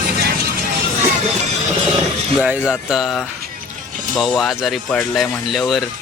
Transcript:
Guys, आता भाऊ आजारी पडलाय म्हणल्यावर.